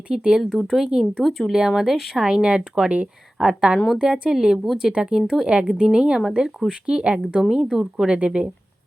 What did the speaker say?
তেল দুটোই কিন্তু চুলে আমাদের শাইন অ্যাড করে, আর তার মধ্যে আছে লেবু, যেটা কিন্তু একদিনেই আমাদের খুশকি একদমই দূর করে দেবে।